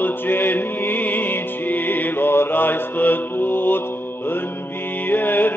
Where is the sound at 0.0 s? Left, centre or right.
Left.